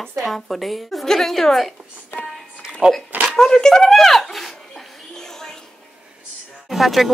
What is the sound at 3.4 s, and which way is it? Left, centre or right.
Speech, centre.